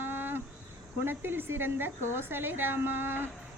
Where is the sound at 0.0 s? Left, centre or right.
Right.